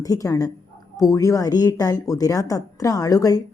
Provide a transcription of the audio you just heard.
ാണ്. പൂഴി വാരിയിട്ടാൽ ഉതിരാത്തത്ര ആളുകൾ.